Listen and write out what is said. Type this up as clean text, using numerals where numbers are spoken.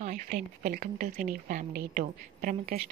Hi friends, welcome to Cine Family 2. ప్రముఖ.